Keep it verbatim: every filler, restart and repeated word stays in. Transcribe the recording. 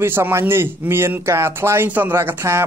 វិសាមញ្ញនេះមានការថ្លែងសន្ទរកថា។